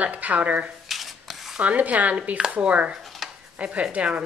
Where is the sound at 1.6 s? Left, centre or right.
Right.